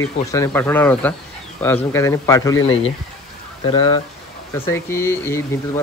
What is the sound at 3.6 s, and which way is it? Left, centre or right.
Speech, centre.